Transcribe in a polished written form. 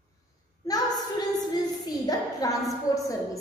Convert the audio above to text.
Now students will see the transport service.